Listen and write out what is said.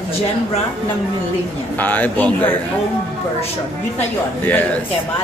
Genre ng millennial. Ay, bongga In her yan. Own version. Yun na yun. Yun na yun. Kaya.